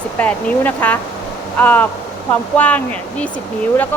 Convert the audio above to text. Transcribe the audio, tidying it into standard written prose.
18 นิ้วนะคะ ความกว้างเนี่ย 20 นิ้วแล้วก็